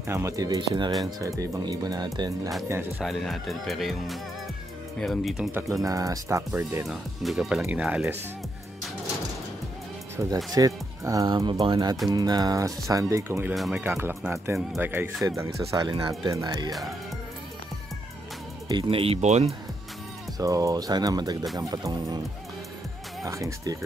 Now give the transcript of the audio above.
Na motivation na rin. So ito ibang ibon natin. Lahat yan sasali natin. Pero yung meron ditong tatlo na stock bird eh, no? Hindi ko palang inaalis. So that's it. Abangan natin na sa Sunday kung ilan na may kaklak natin. Like I said, ang isasali natin ay 8 na ibon. So sana madagdagan pa tong aking sticker.